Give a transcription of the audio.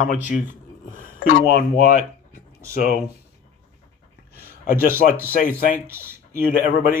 Much you, who won what. So I'd just like to say thanks you to everybody.